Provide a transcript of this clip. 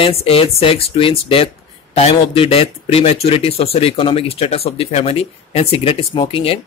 Age, sex, twins, death, time of the death, prematurity, social economic status of the family and cigarette smoking and